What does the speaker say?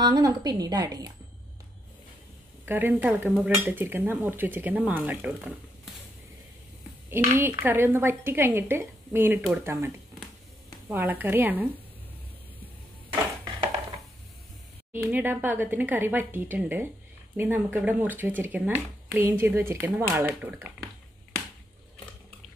മാങ്ങ നമുക്ക് പിന്നീട് ആഡ് ചെയ്യാം. കറി ഒന്ന് തിളക്കുമ്പോൾ ഇവിടെ എടുത്ത് വെച്ചിരിക്കുന്ന മുറിച്ച് വെച്ചിരിക്കുന്ന മാങ്ങ ഇട്ട് കൊടുക്കണം. ഇനി കറി ഒന്ന് വറ്റി കഴിഞ്ഞിട്ട് മീനിട്ട് കൊടുത്താൽ മതി. വാളക്കറിയാണ്. മീനിടാൻ പാകത്തിന് കറി വറ്റിയിട്ടുണ്ട്. ഇനി നമുക്കിവിടെ മുറിച്ച് വെച്ചിരിക്കുന്ന ക്ലീൻ ചെയ്ത് വെച്ചിരിക്കുന്ന വാള ഇട്ട് കൊടുക്കാം.